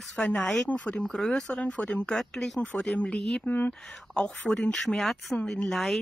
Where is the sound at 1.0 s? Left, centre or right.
Centre.